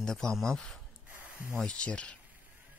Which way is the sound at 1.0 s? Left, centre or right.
Right.